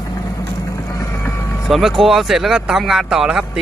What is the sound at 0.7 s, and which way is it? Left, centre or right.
Vehicle, left.